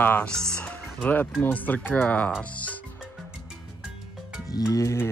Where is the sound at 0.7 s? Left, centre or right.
Left.